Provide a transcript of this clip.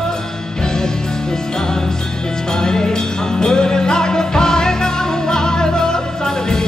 It's the stars, it's Friday, I'm burning like a fire gone wild on Saturday.